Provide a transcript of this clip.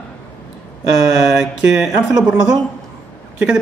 Και αν θέλω μπορώ να δω και κάτι.